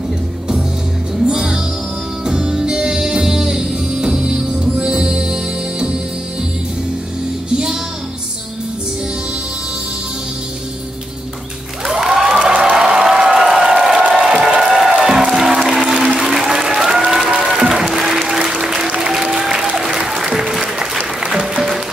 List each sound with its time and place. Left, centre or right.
1.3 s music: centre
7.4 s music: right
11.8 s a sound: centre
14.1 s crowd: centre
14.5 s music: centre
19.8 s applause: centre